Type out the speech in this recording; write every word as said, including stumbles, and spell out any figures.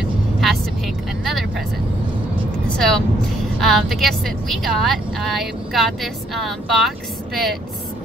Has to pick another present. So um, the gifts that we got, I got this um, box that's